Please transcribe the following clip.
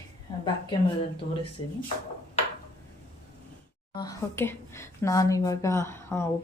Back ಕ್ಯಾಮ್ರಾದಲ್ಲಿ ತೋರಿಸ್ತೀನಿ. Okay, ನಾನಿವಾಗ.